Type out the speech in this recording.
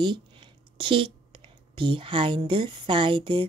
Kick, behind, side.